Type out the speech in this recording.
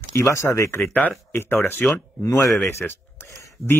Y vas a decretar esta oración 9 veces.